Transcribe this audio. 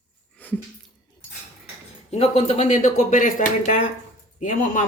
ఇంకా కొంతమంది ఎంతో కొబ్బరి వేస్తారంట ఏమో. మా.